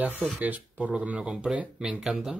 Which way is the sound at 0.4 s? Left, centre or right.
Right.